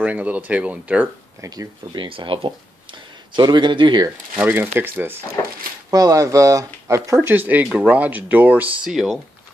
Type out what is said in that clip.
A little table in dirt. Thank you for being so helpful. So what are we going to do here? How are we going to fix this? Well, I've purchased a garage door seal.